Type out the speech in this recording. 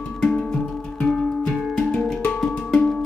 (no speech)